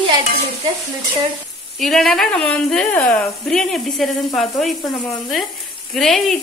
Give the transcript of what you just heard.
Add பண்ணியிருக்கேன் ஸ்லிட்டட். இவ்வளோ நேரம் நம்ம வந்து பிரியாணி எப்படி செய்யறதுன்னு பார்த்தோம். இப்போ நம்ம வந்து கிரேவி.